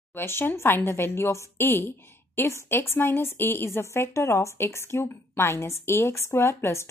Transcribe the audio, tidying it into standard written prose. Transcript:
Question: find the value of a if x minus a is a factor of x cube minus ax square plus